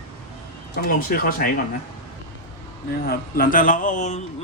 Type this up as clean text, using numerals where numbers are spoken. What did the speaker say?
ต้องลงชื่อเขาใช้ก่อนนะ นี่ครับ หลังจากเราเอา